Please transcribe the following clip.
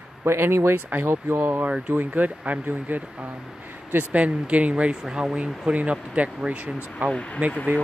But anyways, I hope you all are doing good. I'm doing good. Just been getting ready for Halloween, putting up the decorations. I'll make a video.